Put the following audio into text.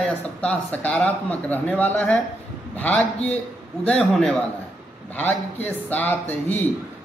यह सप्ताह सकारात्मक रहने वाला है। भाग्य उदय होने वाला है। भाग्य के साथ ही।